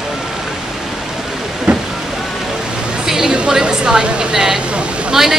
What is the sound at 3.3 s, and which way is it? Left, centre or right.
A woman's voice, right.